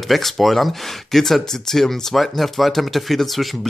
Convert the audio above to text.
Wegspoilern, geht's halt jetzt hier im zweiten Heft weiter mit der Fehde zwischen